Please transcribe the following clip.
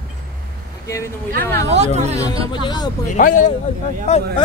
Aquí vino muy lejos. Ay, ay, ay, ay, ay.